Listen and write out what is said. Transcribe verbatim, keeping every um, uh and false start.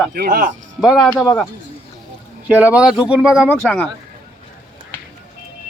बघा आता, बघा शेला, बघा, झोपून बघा, मग सांगा.